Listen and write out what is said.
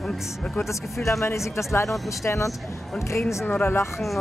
Und ein gutes Gefühl haben, wenn ich sehe, dass Leute unten stehen und grinsen oder lachen.